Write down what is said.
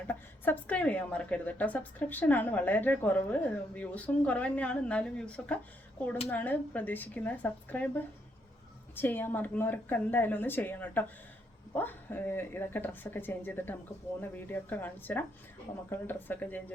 കേട്ടോ. സബ്സ്ക്രൈബ് ചെയ്യാൻ മറക്കരുത് കേട്ടോ. സബ്സ്ക്രിപ്ഷനാണ് വളരെ കുറവ്, വ്യൂസും കുറവ് തന്നെയാണ്. എന്നാലും വ്യൂസൊക്കെ കൂടുന്നാണ് പ്രതീക്ഷിക്കുന്നത്. സബ്സ്ക്രൈബ് ചെയ്യാൻ മറക്കുന്നവരൊക്കെ എന്തായാലും ഒന്ന് ചെയ്യണം കേട്ടോ. അപ്പോൾ ഇതൊക്കെ ഡ്രസ്സൊക്കെ ചേഞ്ച് ചെയ്തിട്ട് നമുക്ക് പോകുന്ന വീഡിയോ ഒക്കെ കാണിച്ചു തരാം. അപ്പോൾ മക്കളുടെ ഡ്രസ്സൊക്കെ ചേഞ്ച്.